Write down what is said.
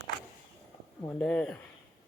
മോന്റെ.